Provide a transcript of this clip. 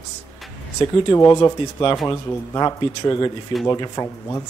Security walls of these platforms will not be triggered if you log in from one